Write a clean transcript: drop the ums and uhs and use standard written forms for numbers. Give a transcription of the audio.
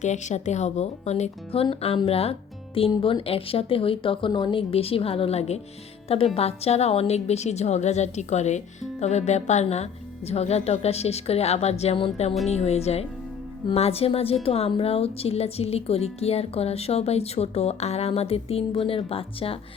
একসাথে হব। অনেকক্ষণ আমরা তিন বোন একসাথে হই তখন অনেক বেশি ভালো লাগে। তবে বাচ্চারা অনেক বেশি ঝগড়াঝাটি করে, তবে ব্যাপার না, ঝগড়া টগড়া শেষ করে আবার যেমন তেমনই হয়ে যায়। মাঝে মাঝে তো আমরাও চিল্লাচিল্লি করি, কি আর করা, সবাই ছোট আর আমাদের তিন বোনের বাচ্চা।